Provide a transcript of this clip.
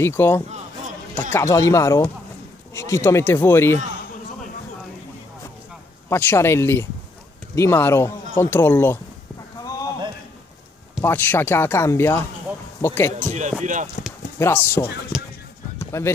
Rico, attaccato da Di Maro, Cicchitto mette fuori, Pacciarelli, Di Maro, controllo, Paccia che cambia, Bocchetti, Grasso, va in